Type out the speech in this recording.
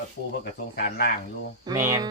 ปู่เพิ่นก็สงสารร่างอยู่ แมน